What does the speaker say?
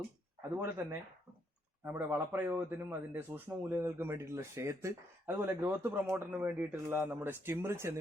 അതുപോലെ തന്നെ നമ്മുടെ വളപ്രയോഗത്തിനും അതിന്റെ സൂക്ഷ്മ മൂലകങ്ങൾക്കും വേണ്ടിയിട്ടുള്ള ഷേത്ത്, അതുപോലെ ഗ്രോത്ത് പ്രൊമോട്ടറിന് വേണ്ടിയിട്ടുള്ള നമ്മുടെ സ്റ്റിംറിച്ച്.